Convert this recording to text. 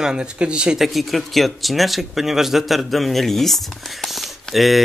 Siemaneczko, dzisiaj taki krótki odcineczek, ponieważ dotarł do mnie list.